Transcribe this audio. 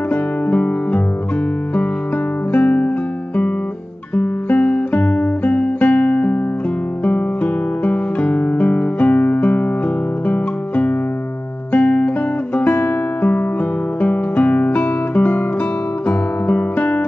(no speech)